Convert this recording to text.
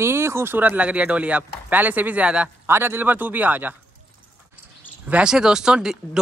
इतनी खूबसूरत लग रही है डोली अब पहले से भी ज़्यादा। आजा दिलबर, तू भी आजा। वैसे दोस्तों।